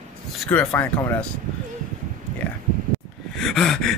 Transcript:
Screw it, fine, come with us. Yeah.